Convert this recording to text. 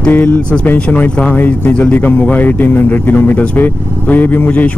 तेल suspension oil कहाँ है इतनी जल्दी कम होगा 1800 किलोमीटर्स पे, तो ये भी मुझे इशू।